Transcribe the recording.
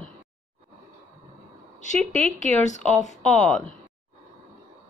She takes care of all.